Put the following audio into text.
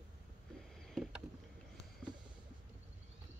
(no speech)